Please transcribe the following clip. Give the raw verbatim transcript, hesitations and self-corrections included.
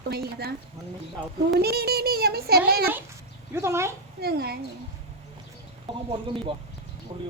ตรงไหนอีกอะจ๊ะ มันมีเอา โอ้นี่นี่นี่ยังไม่เสร็จเลยนะ อยู่ตรงไหน ยังไง ข้างบนก็มีบ่คนลืม